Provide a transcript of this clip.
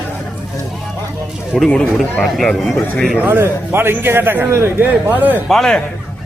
விடுங்க விடுங்க விடுங்க, பார்த்துக்கலாம், அது ஒன்றும் பிரச்சனை இல்லை. பாலு இங்க கேட்டாங்க. பாலு. பாலு.